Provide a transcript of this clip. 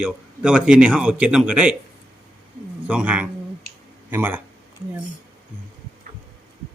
ยว แต่ว่าทีนี้เขาเอาเจ็ดนำก็ได้ สองหาง เห็นบ่ล่ะ แม่น